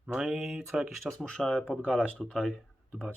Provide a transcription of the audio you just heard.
No i co jakiś czas muszę podgalać tutaj, dbać.